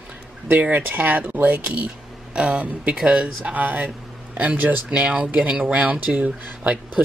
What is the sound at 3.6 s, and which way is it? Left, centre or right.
Speech, right.